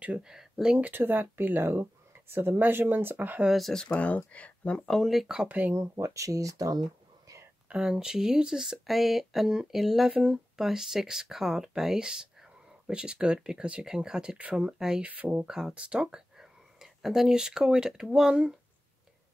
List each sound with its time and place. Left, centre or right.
0.2 s speech: centre
0.9 s speech: right
1.7 s speech: right
3.9 s speech: left
4.7 s speech: centre
5.0 s speech: centre
5.5 s speech: right
5.8 s speech: right
7.7 s speech: centre
15.0 s speech: right
15.4 s speech: centre
16.3 s speech: centre